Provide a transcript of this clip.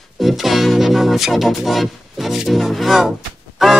You can, and I don't know how.